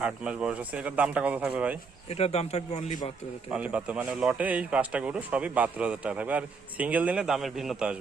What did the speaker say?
8 মাস বয়স আছে। এটার দামটা কত থাকবে ভাই? এটার দাম থাকবে অনলি 72,000 টাকা। অনলি 72, মানে লটে এই পাঁচটা গরু সবই 72,000 টাকা থাকবে। আর সিঙ্গেল দিলে দামের ভিন্নতা আসবে।